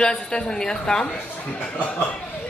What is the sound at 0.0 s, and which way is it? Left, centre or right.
A woman's voice, left.